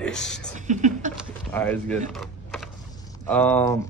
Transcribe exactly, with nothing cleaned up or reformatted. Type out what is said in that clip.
All right, it's good. Um.